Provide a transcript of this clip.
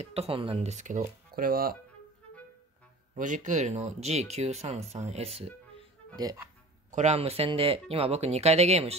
ヘッドホンなんですけど、これはロジクールの G933S で、これは無線で、今僕2階でゲームし